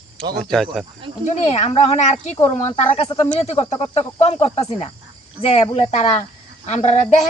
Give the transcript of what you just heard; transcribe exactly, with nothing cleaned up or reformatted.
আচ্ছা আচ্ছা। বুঝলি, আমরা ওখানে আর কি করবো, তার কাছে তো মিনতি করতে করতে কম করতেছি না যে বলে তারা আমরা দেখে।